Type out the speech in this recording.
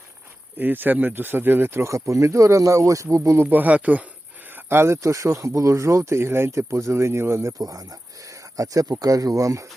І це ми досадили трохи помідора на ось, бо було багато. Але то, що було жовте, і гляньте, позеленіло непогано. А це покажу вам.